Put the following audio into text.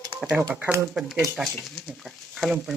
आता हो का, खालून पण तेल टाकले हो का, खालून पण.